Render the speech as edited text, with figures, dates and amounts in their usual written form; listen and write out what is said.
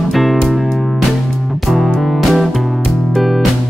(no speech)